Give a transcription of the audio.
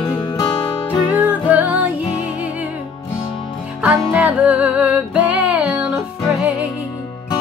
Through the years, I've never been afraid.